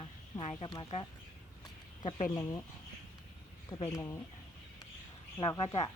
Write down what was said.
หงายกลับมาก็ จะเป็นอย่างนี้ จะเป็นอย่างนี้ เราก็จะ